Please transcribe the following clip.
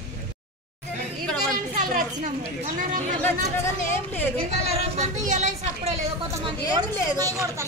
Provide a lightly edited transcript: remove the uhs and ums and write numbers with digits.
ఇక్కడ పంపిస్తున్నారు. ఏం లేదు. ఏం లేదు.